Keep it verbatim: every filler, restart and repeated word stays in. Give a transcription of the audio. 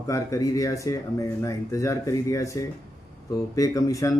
આવકાર કરી રહ્યા છે, અમે એના ઇંતજાર કરી રહ્યા છે. તો પે કમિશન.